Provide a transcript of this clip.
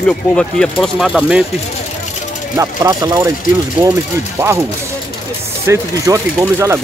Meu povo, aqui aproximadamente na Praça Laurentinos Gomes de Barros, centro de Joaquim Gomes, Alagoas.